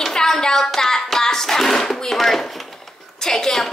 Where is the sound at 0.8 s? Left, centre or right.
Centre.